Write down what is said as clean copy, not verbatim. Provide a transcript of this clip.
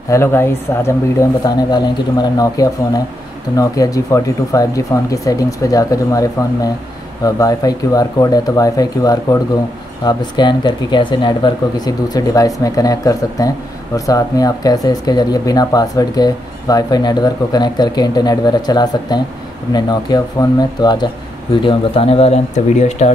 Hello guys, आज हम video में बताने वाले हैं कि जो हमारा नोकिया फ़ोन है, तो नोकिया G42 5G phone की सेटिंग्स पे जाकर जो हमारे फ़ोन में wifi QR code है, तो wifi QR code को आप स्कैन करके कैसे नेटवर्क को किसी दूसरे डिवाइस में कनेक्ट कर सकते हैं और साथ में आप कैसे इसके ज़रिए बिना पासवर्ड के वाईफाई नेटवर्क को कनेक्ट करके इंटरनेट वगैरह चला सकते हैं अपने नोकिया फ़ोन में। तो आज वीडियो में बताने वाले हैं, तो वीडियो स्टार्ट।